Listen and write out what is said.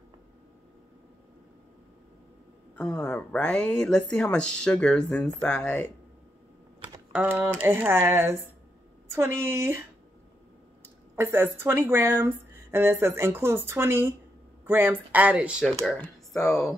All right, let's see how much sugar's inside. It has 20, it says 20 grams, and then it says includes 20 grams added sugar. So